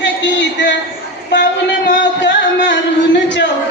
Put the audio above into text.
ठकीत, पाहून मौका मारून चौका.